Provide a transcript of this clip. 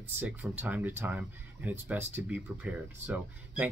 Sick from time to time, and it's best to be prepared. So thank